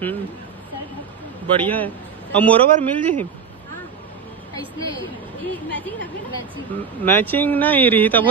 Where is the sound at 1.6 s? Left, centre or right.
Centre.